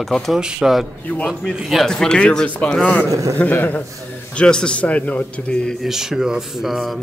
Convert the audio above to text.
Lakatos. You want me to Yes, what is your response? No. Yeah. Just a side note to the issue of